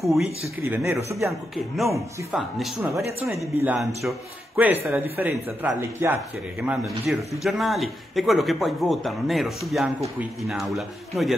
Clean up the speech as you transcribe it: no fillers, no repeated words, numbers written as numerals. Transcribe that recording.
Cui si scrive nero su bianco che non si fa nessuna variazione di bilancio. Questa è la differenza tra le chiacchiere che mandano in giro sui giornali e quello che poi votano nero su bianco qui in aula. Noi di